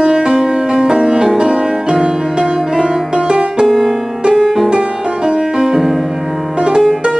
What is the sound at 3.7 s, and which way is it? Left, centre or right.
Music, centre.